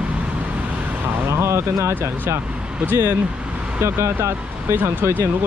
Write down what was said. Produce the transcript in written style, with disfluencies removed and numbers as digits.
好，然后要跟大家讲一下，我之前要跟大家非常推荐，如果